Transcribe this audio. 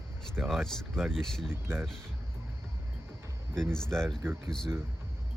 İşte ağaçlıklar, yeşillikler, denizler, gökyüzü.